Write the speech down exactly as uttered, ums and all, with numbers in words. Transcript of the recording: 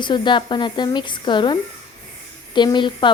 सुद्धा आपण आता मिक्स करून ते मिल्क पाव.